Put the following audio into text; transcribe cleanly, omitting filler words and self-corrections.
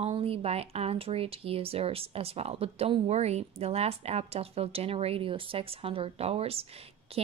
Only by Android users as well. But don't worry, the last app that will generate you $600 can